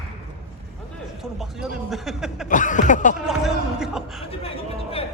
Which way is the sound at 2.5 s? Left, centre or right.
Left.